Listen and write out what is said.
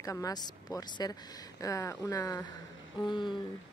Más por ser un.